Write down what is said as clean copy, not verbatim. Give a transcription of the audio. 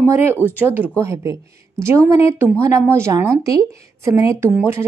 ତୁମରେ ଉଚ୍ଚ ଦୁର୍ଗ ହେବେ। ଯେଉଁମାନେ ତୁମ୍ଭ ନାମ ଜାଣନ୍ତି, ସେମାନେ ତୁମ୍ଭଠାରେ।